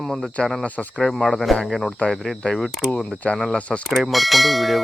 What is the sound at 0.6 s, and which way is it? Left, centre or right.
Speech, left.